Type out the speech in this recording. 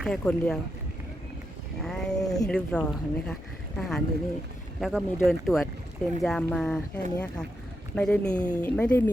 แค่คนเดียว ไอ้รูปหล่อเห็นไหมคะทหารอยู่นี่ แล้วก็มีเดินตรวจเป็นยามมาแค่นี้ค่ะ ไม่ได้มี